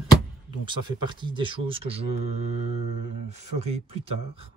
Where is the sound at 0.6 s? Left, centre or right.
Centre.